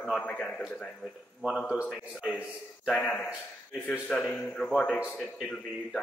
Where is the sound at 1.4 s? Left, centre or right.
Centre.